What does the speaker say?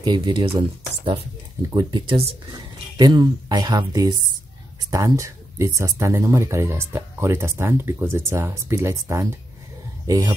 Videos and stuff and good pictures. Then I have this stand. It's a stand. I normally call it a stand because it's a speedlight stand. I have